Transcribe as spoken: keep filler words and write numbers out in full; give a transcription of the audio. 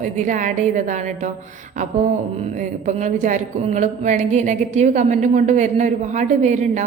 ഇതിൽ ആഡ് ചെയ്തതാണ് കേട്ടോ. അപ്പോൾ ഇപ്പം നിങ്ങൾ വിചാരിക്കും, നിങ്ങൾ വേണമെങ്കിൽ നെഗറ്റീവ് കമൻറ്റും കൊണ്ട് വരുന്ന ഒരുപാട് പേരുണ്ടാവും.